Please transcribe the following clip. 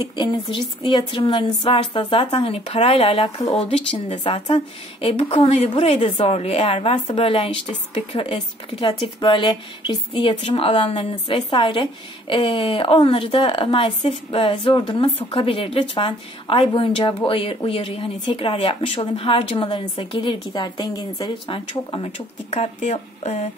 Riskli yatırımlarınız varsa zaten hani parayla alakalı olduğu için de zaten bu konuyu da burayı da zorluyor. Eğer varsa böyle işte spekülatif böyle riskli yatırım alanlarınız vesaire, onları da maalesef zor duruma sokabilir. Lütfen ay boyunca bu uyarıyı hani tekrar yapmış olayım. Harcamalarınıza, gelir gider dengenize lütfen çok ama çok dikkatli.